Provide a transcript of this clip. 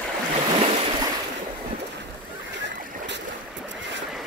(no speech)